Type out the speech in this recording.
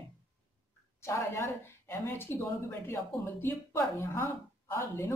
4000 mAh की दोनों की बैटरी आपको मिलती है। पर यहाँ लेनोवो।